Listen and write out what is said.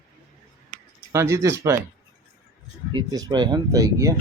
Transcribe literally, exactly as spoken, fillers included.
હા જીતેશભાઈ, જીતેશભાઈ હંતાઈ ગયા.